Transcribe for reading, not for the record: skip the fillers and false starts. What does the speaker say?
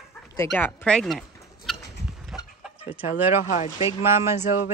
They got pregnant. So it's a little hard. Big Mama's over